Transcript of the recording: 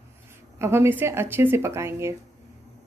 अब हम इसे अच्छे से पकाएंगे।